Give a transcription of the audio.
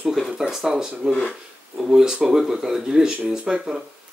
Слухайте, так сталося, ми обов'язково викликали дільничного інспектора.